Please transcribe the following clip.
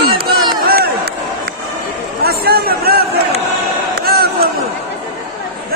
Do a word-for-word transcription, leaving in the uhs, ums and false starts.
Așa, mă, bravo! Bravo, mă!